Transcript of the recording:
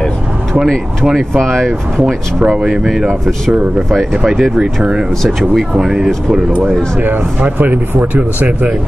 25 points probably he made off his serve. If I did return it, it was such a weak one, he just put it away. So. Yeah, I played him before too, and the same thing.